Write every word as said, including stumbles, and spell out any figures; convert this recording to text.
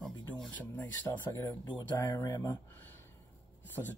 I'll be doing some nice stuff. I gotta do a diorama for the